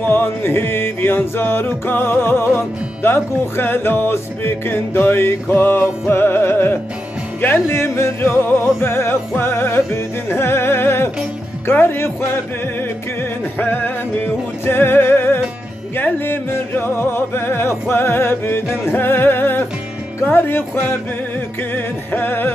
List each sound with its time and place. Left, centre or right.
0.0 s music: left
13.6 s music: left